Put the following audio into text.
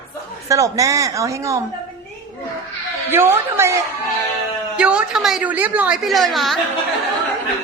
สลบแน่ เอาให้งอม ยูทำไม ยูทำไมดูเรียบร้อยไปเลยวะ